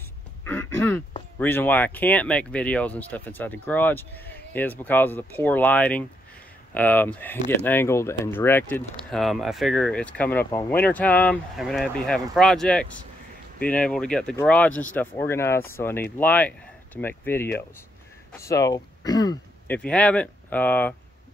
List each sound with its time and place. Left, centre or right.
0.5 s throat clearing: centre
1.4 s speech: centre
19.8 s speech: centre